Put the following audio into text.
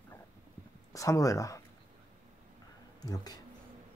3으로 해라. 이렇게.